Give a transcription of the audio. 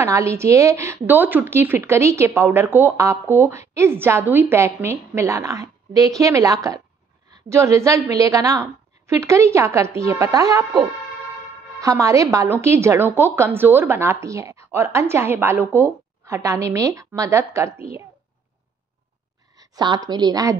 बना लीजिए। 2 चुटकी फिटकरी के पाउडर को आपको इस जादुई पैक में मिलाना है। देखिए मिलाकर जो रिजल्ट मिलेगा ना, फिटकरी क्या करती है पता है आपको? हमारे बालों की जड़ों को कमज़ोर बनाती है और अनचाहे बालों को हटाने में मदद करती है। साथ में लेना है।